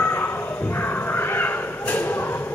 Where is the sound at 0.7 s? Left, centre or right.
Left.